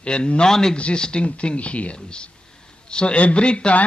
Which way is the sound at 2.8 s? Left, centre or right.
Left.